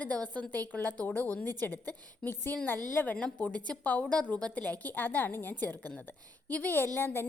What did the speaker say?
ദിവസത്തേക്കുള്ള തോട് ഒന്നിച്ചെടുത്ത് മിക്സിയിൽ നല്ലവണ്ണം പൊടിച്ച് പൗഡർ രൂപത്തിലാക്കി അതാണ് ഞാൻ ചേർക്കുന്നത്. ഇവയെല്ലാം തന്നെ.